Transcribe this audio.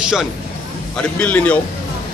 Of the building, yo.